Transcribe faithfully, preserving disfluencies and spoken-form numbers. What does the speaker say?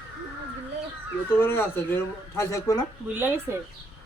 যত বড় আছে ঠাই থাকবো না। বুঝলা গেছে।